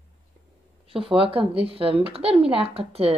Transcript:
شوفوا هكا نضيف مقدار ملعقة.